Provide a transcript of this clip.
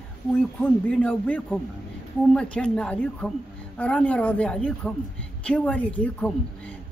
ويكون بينا وبيكم، وما كان ما عليكم، راني راضي عليكم كي والديكم.